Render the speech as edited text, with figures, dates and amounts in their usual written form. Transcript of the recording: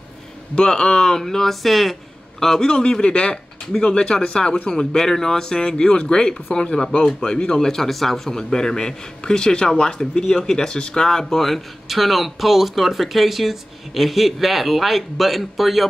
But, you know what I'm saying? We gonna leave it at that. We gonna let y'all decide which one was better, you know what I'm saying? It was great performance by both, but we gonna let y'all decide which one was better, man. Appreciate y'all watching the video. Hit that subscribe button, turn on post notifications, and hit that like button for your